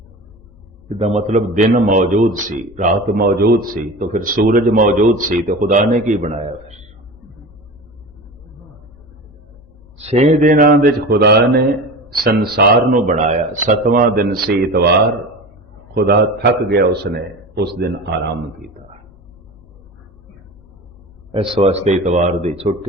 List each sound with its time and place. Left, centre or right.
0.9 s a man's voice: right
10.0 s a man's voice: right
16.0 s a man's voice: right
21.5 s a man's voice: right